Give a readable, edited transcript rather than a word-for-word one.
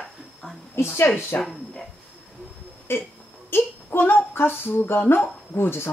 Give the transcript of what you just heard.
一社一社。一個の春日の宮司さん。